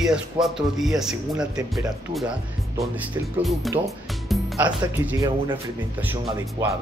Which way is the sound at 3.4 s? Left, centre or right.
Centre.